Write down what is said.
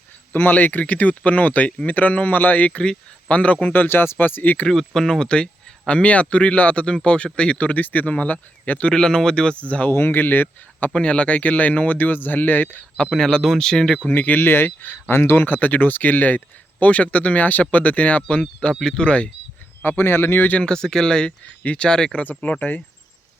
तुम्हाला एकरी किती उत्पन्न होतं आहे? मित्रांनो, मला एकरी 15 क्विंटलच्या आसपास एकरी उत्पन्न होतं आहे. मी या तुरीला आता तुम्ही पाहू शकता, ही तूर दिसते तुम्हाला. या तुरीला 90 दिवस होऊन गेले आहेत. आपण याला काय केलं आहे, 90 दिवस झाले आहेत. आपण याला 2 शेंडे खुडणी केली आहे आणि 2 खताचे डोस केले आहेत. पाहू शकता तुम्ही, अशा पद्धतीने आपण आपली तूर आहे. आपण ह्याला नियोजन कसं केलं आहे. ही 4 एकराचा प्लॉट आहे.